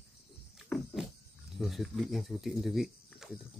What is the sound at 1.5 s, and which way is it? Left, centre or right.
Speech, centre.